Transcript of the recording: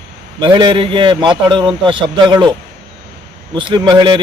ಮಹಿಳೆಯರಿಗೆ ಮಾತಾಡಿರುವಂಥ ಶಬ್ದಗಳು ಮುಸ್ಲಿಂ ಮಹಿಳೆಯರಿಗೆ.